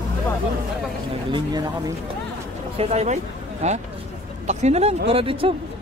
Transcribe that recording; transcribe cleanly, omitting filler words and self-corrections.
Naglinya na kami. Taxi tayo, bay? Ha? Taxi na lang, para dito.